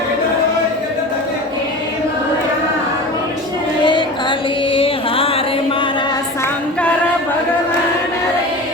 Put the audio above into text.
કલી હાર મારા શંકર ભગવાન રે.